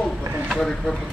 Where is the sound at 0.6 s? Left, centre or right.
Centre.